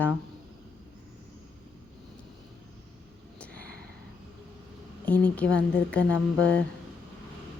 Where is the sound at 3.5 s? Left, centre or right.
Right.